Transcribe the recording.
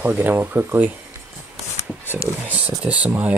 Plug it in real quickly. So set this in my